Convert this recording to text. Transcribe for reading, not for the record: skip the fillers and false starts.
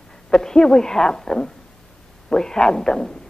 But here we have them. We had them.